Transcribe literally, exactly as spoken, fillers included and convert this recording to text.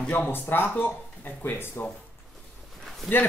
Vi ho mostrato è questo. Viene